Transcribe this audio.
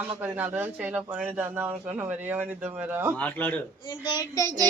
అమ్మ కొద్ది 4 రోజులు చేలో పని అందాం అనుకున్నా, మరి ఏమనిద్దాం మరి? మాట్లాడు.